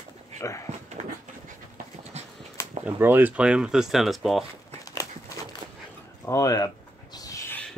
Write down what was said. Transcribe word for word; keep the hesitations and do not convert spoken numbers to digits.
And Broly's playing with his tennis ball. Oh yeah.